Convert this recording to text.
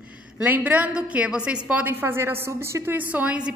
Lembrando que vocês podem fazer as substituições e